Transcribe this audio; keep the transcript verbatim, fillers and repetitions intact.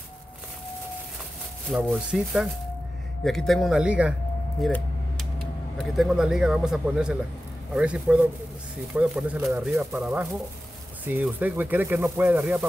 La bolsita. Y aquí tengo una liga, mire. Aquí tengo una liga, vamos a ponérsela. A ver si puedo, si puedo ponérsela de arriba para abajo. Si usted cree que no puede de arriba para